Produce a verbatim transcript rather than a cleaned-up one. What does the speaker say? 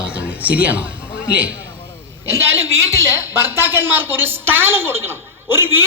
ആവത്തുള്ളൂ. ശരിയാണോ? ഇല്ലേ? എന്തായാലും വീട്ടില് ഭർത്താക്കന്മാർക്ക് ഒരു സ്ഥാനം കൊടുക്കണം. ഒരു വീ